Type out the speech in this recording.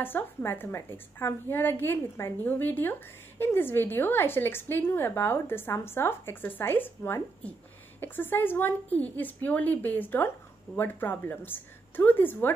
Of mathematics. I am here again with my new video. In this video, I shall explain you about the sums of exercise 1E. Exercise 1E is purely based on word problems. Through these word